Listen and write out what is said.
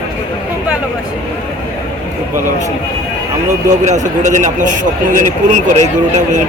খুব ভালোবাসি। খুব ভালোবাসেন। আমরাও দোয়া করে আসলে গরুটা যেন আপনার স্বপ্ন যেন পূরণ করে, এই গরুটা যেন।